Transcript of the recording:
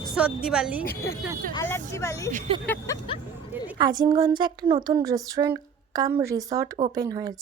সর্দি বালি, অ্যালার্জি বালি। আজিমগঞ্জে একটা নতুন রেস্টুরেন্ট কাম রিসর্ট ওপেন হয়েছে।